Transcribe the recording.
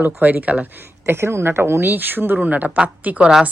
খয়েরি কালার। দেখেন ওড়নাটা অনেক সুন্দর, ওড়নাটা পাত্তি করা আছে।